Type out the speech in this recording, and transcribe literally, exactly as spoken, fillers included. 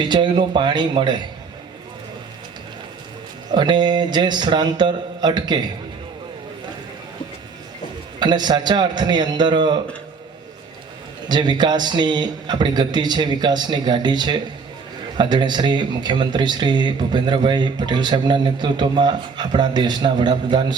સિંચાઈનું પાણી મળે અને જે સ્થળાંતર અટકે અને સાચા અર્થની અંદર જે વિકાસની આપણી ગતિ છે, વિકાસની ગાડી છે, આદરણીય શ્રી મુખ્યમંત્રી શ્રી ભૂપેન્દ્રભાઈ પટેલ સાહેબના નેતૃત્વમાં આપણા દેશના વડાપ્રધાન.